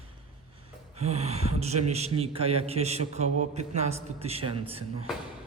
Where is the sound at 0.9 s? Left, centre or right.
Centre.